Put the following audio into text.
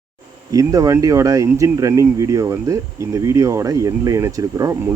இந்த வண்டியோட engine running video வந்து இந்த வீடியோவோட எண்டில் இணைச்சிருக்கிறோம்.